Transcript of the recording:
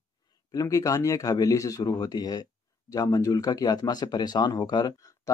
Film की कहानी एक हवेली से शुरू होती है, जहां मंजुलिका की आत्मा से परेशान होकर।